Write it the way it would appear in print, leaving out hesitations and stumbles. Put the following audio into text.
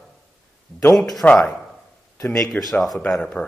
Don't try to make yourself a better person.